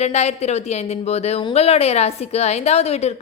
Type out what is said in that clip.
2025 போது உங்களுடைய ராசிக்கு 5வது வீட்டிற்கு